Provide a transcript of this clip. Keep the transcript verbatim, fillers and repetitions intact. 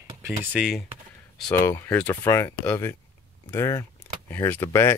P C. So here's the front of it there, and here's the back.